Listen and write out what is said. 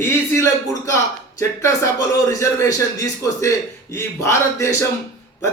బీసీలకు గుడక చట్టసభలో రిజర్వేషన్ తీసుకొస్తే ఈ భారతదేశం.